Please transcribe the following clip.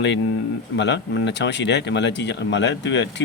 လေးမှာလားနှစ်ချောင်းရှိတယ်ဒီမှာလည်းကြည့်ဒီမှာလည်းသူ့ရဲ့ထိ